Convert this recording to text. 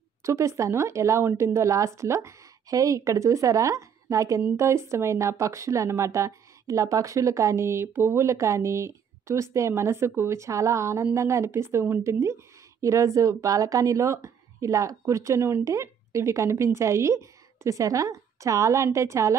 చూపిస్తాను ఎలా ఉంటుందో లాస్ట్లో. హే, ఇక్కడ చూసారా, నాకెంతో ఇష్టమైన పక్షులు అనమాట. ఇలా పక్షులు కానీ పువ్వులు కానీ చూస్తే మనసుకు చాలా ఆనందంగా అనిపిస్తూ ఉంటుంది. ఈరోజు బాల్కనీలో ఇలా కూర్చొని ఉంటే ఇవి కనిపించాయి. చూసారా, చాలా అంటే చాలా.